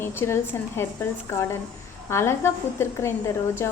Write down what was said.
Naturals and herbals garden. அழகாக பூத்திருக்கிற இந்த ரோஜா.